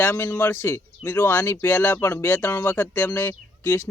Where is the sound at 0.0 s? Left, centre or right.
Left.